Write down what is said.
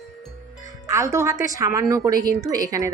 আলতো হাতে সামান্য করে কিন্তু এখানে।